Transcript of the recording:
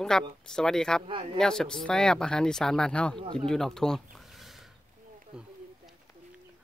ครับ สวัสดีครับ แนวแซ่บๆ อาหารอีสานบ้านเฮา กินอยู่นอกทุ่ง